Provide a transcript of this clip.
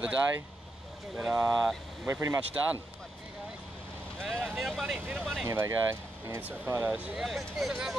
The day, but we're pretty much done. Here they go. Here's some photos.